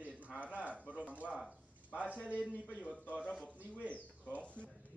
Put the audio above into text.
ชมหาราชบรมว่าป่าชายเลนมีประโยชน์ต่อระบบนิเวศของพื้น